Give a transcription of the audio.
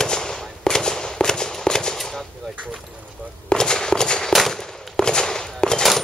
It cost me like $1,400.